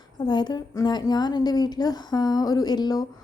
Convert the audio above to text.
അതായത് ഞാൻ എന്റെ വീട്ടിൽ ഒരു യെല്ലോ.